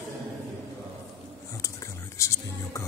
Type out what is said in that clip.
Out of the gallery, this has been your guide.